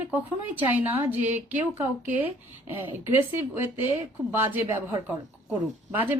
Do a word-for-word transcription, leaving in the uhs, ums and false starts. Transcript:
কখনোই চাই না যে কেউ কাউকে এগ্রেসিভ ওয়েতে খুব বাজে ব্যবহার করুক, বাজে।